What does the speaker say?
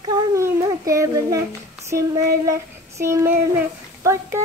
Camino de Belén, Simele, Simele, porque.